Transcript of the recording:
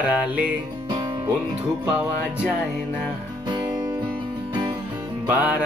আড়ালে বন্ধু পাওয়া যায় না।